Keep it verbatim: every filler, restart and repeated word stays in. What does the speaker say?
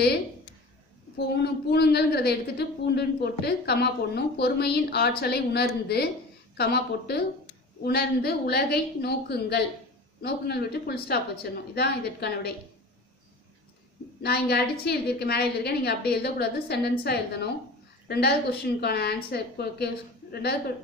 பூணு பூணுங்கள்ங்கிறத எடுத்துட்டு பூண்டுன்னு போட்டு கமா போடணும். பொறுமையின் ஆற்றலை உணர்ந்து கமா போட்டு உணர்ந்து உலகை நோக்குங்கள், நோக்குங்கள் விட்டு ஃபுல் ஸ்டாப் வச்சிடணும். இதான் இதற்கான விடை. நான் இங்கே அடித்து எழுதியிருக்கேன், மேலே எழுதியிருக்கேன். நீங்கள் அப்படி எழுதக்கூடாது, சென்டென்ஸாக எழுதணும். ரெண்டாவது கொஸ்டினுக்கான ஆன்சர் ரெண்டாவது.